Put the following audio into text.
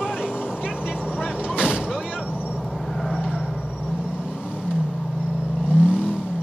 Buddy, get this crap moving, will ya?